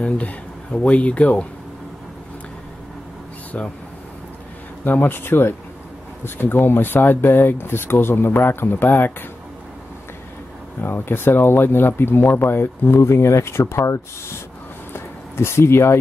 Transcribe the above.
And away you go. So, not much to it. This can go in my side bag. This goes on the rack on the back. Like I said, I'll lighten it up even more by removing an extra parts. The CDI